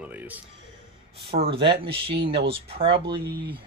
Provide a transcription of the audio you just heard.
Of these? For that machine, that was probably